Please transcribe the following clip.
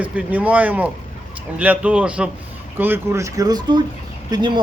Піднімаємо для того, щоб коли курочки ростуть, піднімаємо.